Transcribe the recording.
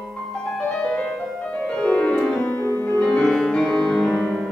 (no speech)